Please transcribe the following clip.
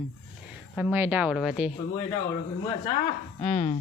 ค่อยเมื่อยเด้าแล้วว่าติ ไปเมื่อยเด้าแล้วไปเมื่อซะ อืม